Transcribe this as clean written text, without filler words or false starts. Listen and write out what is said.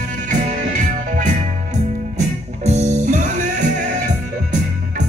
Money.